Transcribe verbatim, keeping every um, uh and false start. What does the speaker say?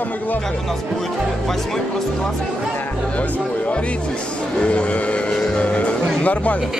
Как у нас будет восьмой просто класс? Восьмой. Боритесь. Нормально.